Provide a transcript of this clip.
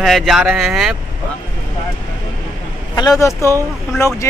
है जा रहे हैं। हेलो दोस्तों, हम लोग।